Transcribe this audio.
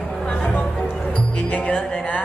กินเยอะๆเลยนะ